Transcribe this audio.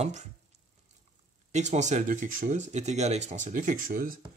Exponentielle de quelque chose est égal à exponentielle de quelque chose.